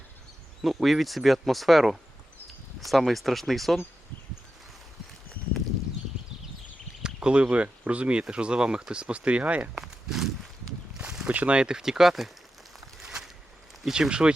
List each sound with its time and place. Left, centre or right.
0.6 s speech: centre
7.0 s speech: centre
9.7 s walk: centre
10.9 s a sound: centre
11.3 s speech: right; by 12.3 s centre
13.0 s a sound: centre
13.8 s speech: centre